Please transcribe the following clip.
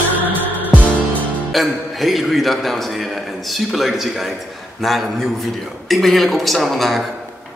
Een hele goede dag, dames en heren, en super leuk dat je kijkt naar een nieuwe video. Ik ben heerlijk opgestaan vandaag.